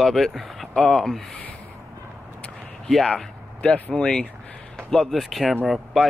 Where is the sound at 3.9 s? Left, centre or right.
Centre.